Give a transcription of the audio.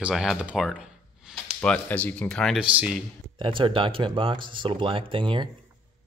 Because I had the part. But as you can kind of see, that's our document box, this little black thing here.